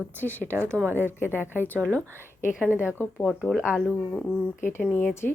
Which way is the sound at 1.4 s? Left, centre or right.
Left.